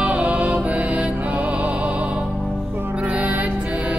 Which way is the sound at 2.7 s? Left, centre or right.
Right.